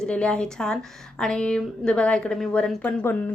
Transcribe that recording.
शिजलेले आहे छान. आणि बघा इकडे मी वरण पण बनवून.